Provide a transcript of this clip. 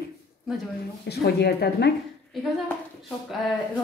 Nagyon jó. És hogy élted meg? Igazából sok.